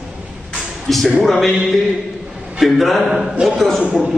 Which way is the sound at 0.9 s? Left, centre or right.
Centre.